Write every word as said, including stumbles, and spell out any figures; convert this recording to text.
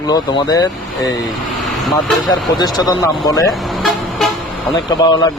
তোমাদের এই মাদ্রাসার প্রতিষ্ঠাতার নাম বলে অনেকটা ভালো লাগলো।